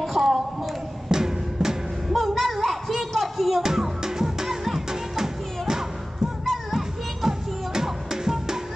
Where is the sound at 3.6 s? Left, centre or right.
Centre.